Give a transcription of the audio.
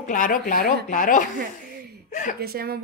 Claro. Que se llama.